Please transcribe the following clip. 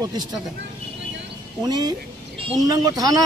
প্রতিষ্ঠাতা। উনি পূর্ণাঙ্গ থানা।